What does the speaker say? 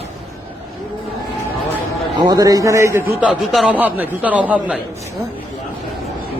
আমাদের এইখানে এই যে জুতার অভাব নাই, জুতার অভাব নাই।